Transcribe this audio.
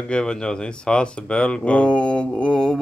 اڳے ونڄو سئیں، سس بالکل۔ او